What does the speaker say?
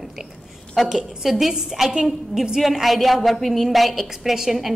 Okay, so this I think gives you an idea of what we mean by expression and